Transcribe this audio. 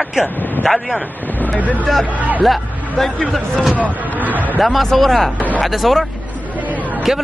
عكا، تعال ويانا. هاي بنتك؟ لا. طيب كيف بدك تصورها؟ لا ما اصورها، عاد اصورك؟ كيف؟